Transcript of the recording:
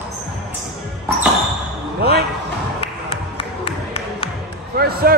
Point. First serve.